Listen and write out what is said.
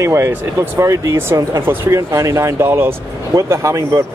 Anyways, it looks very decent, and for $399 with the Humminbird